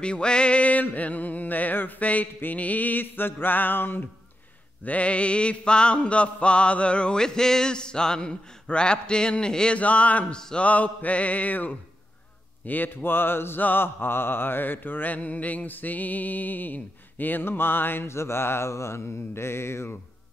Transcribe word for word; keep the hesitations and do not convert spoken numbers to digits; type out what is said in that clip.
Bewailing their fate beneath the ground. They found the father with his son, wrapped in his arms so pale. It was a heart-rending scene in the mines of Avondale.